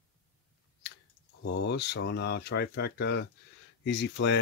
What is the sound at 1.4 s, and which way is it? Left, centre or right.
Speech, left.